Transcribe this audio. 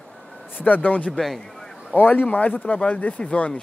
Cidadão de bem, olhe mais o trabalho desses homens.